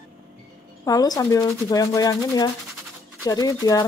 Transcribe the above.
Lalu sambil digoyang-goyangin ya, jadi biar